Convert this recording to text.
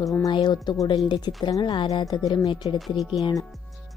ഒത്തുകൂടലിന്റെ ചിത്രങ്ങൾ ആരാധകരും ഏറ്റെടുത്തിരിക്കുകയാണ്.